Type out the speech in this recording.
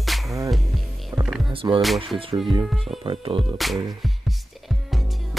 Alright, I have some other more shirts to review, so I'll probably throw those up later.